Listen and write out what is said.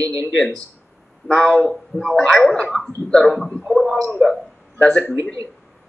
Indians. Now I want to ask you, Tarun, how long does it nearly